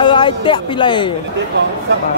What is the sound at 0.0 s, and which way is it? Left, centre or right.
Speech, centre.